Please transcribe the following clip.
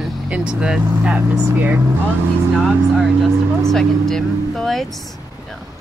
Into the atmosphere. All of these knobs are adjustable, so I can dim the lights. No.